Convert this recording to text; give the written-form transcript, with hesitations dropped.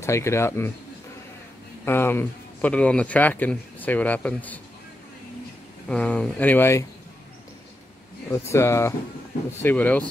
Take it out and put it on the track and see what happens. Anyway, let's see what else.